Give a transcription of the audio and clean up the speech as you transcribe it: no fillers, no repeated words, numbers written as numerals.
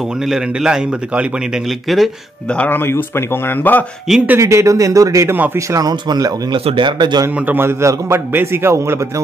1 இல்லை 2 இல்லை 50 காலி பணியிடங்களுக்கு தாராளமாக யூஸ் பண்ணிக்கோங்க நண்பா. இன்டர்வியூ டேட் வந்து எந்த ஒரு டேட்டும் அஃபிஷியல் அனௌன்ஸ் பண்ணல, ஓகேங்களா? ஸோ டேரெக்டாக ஜாயின் பண்ணுற மாதிரி தான் இருக்கும். பட் பேசிக்காக உங்களை பற்றின